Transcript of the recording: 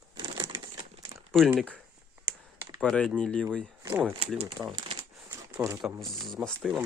Пильник передній лівий. Ну, вони тут лівий, правий. Теж там з мастилом.